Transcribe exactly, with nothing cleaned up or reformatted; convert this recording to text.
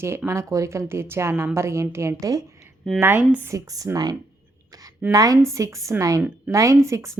మన కోరికలు తీర్చే ఆ నంబర్ ఏంటి అంటే nine six nine nine six nine nine six.